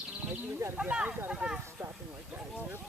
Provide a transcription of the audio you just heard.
I gotta get her stopping like that at your